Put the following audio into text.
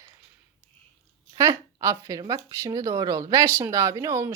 Heh, aferin bak şimdi doğru oldu. Ver şimdi abine olmuş.